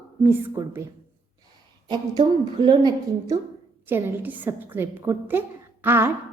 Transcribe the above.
Miss করবে। একদম ভুলো না কিন্তু চ্যানেলটি সাবস্ক্রাইব করতে আর।